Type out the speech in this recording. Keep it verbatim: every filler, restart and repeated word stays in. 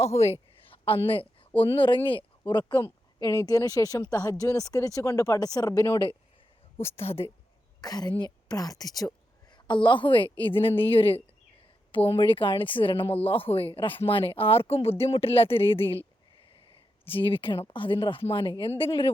അള്ളാഹുവേ, അന്ന് ഒന്നുറങ്ങി ഉറക്കം എണീറ്റതിന് ശേഷം തഹജ്ജുദ് നിസ്കരിച്ചു കൊണ്ട് പടച്ച റബ്ബിനോട് ഉസ്താദ് കരഞ്ഞ് പ്രാർത്ഥിച്ചു. അള്ളാഹുവേ, ഇതിന് നീയൊരു പോംവഴി കാണിച്ചു തരണം അള്ളാഹുവേ റഹ്മാനെ, ആർക്കും ബുദ്ധിമുട്ടില്ലാത്ത രീതിയിൽ ജീവിക്കണം, അതിന് റഹ്മാനെ എന്തെങ്കിലും ഒരു.